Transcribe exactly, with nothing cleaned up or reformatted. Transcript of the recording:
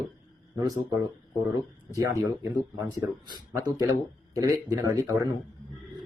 ನುಸುಳುಕೋರರು, ಜಿಹಾದಿಗಳು ಎಂದು ಭಾವಿಸಿದರು ಮತ್ತು ಕೆಲವು ಕೆಲವೇ ದಿನಗಳಲ್ಲಿ ಅವರನ್ನು.